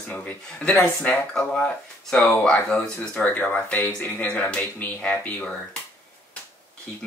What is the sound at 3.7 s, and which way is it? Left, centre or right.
Speech, left.